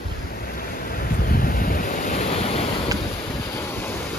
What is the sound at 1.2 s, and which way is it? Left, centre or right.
Waves, left.